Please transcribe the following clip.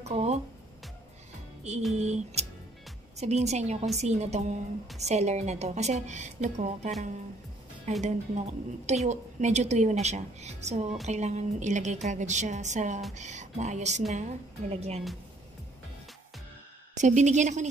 Ko sabihin sa inyo kung sino tong seller na to. Kasi, look oh, parang, I don't know, tuyo, medyo tuyo na siya. So, kailangan ilagay kagad siya sa maayos na lalagyan. So, binigyan ako ni